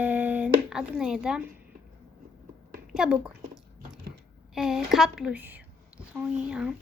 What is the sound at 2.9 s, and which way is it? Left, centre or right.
Speech, centre.